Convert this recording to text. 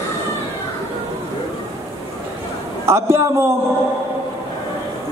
Abbiamo